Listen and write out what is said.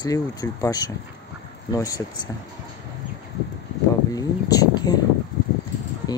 Сливу тюльпаши носятся. Павлинчики.